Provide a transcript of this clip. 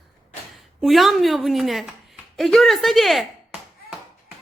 Uyanmıyor bu nine. Ege Uras hadi.